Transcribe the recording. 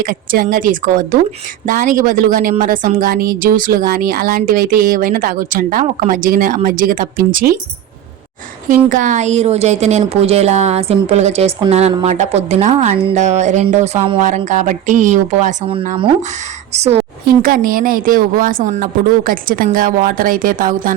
ఖచ్చితంగా తీసుకోవద్దు. దానికి బదులుగా నిమ్మరసం కానీ జ్యూస్లు కానీ అలాంటివి అయితే ఏవైనా తాగొచ్చంట, ఒక మజ్జిగ తప్పించి. ఇంకా ఈ రోజు అయితే నేను పూజ ఇలా సింపుల్గా చేసుకున్నాను అనమాట పొద్దున. అండ్ రెండో సోమవారం కాబట్టి ఈ ఉపవాసం ఉన్నాము. సో ఇంకా నేనైతే ఉపవాసం ఉన్నప్పుడు ఖచ్చితంగా వాటర్ అయితే తాగుతాను.